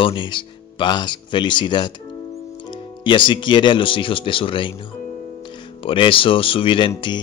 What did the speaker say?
Dones, paz, felicidad. Y así quiere a los hijos de su reino. Por eso su vida en ti.